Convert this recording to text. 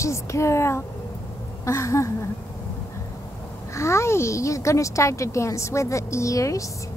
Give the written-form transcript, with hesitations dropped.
Girl. Hi, you gonna start to dance with the ears?